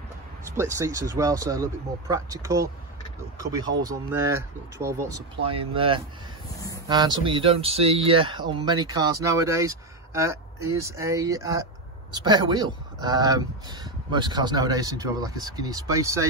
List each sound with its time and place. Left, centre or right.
0.5 s speech: centre
3.8 s speech: centre
5.5 s speech: centre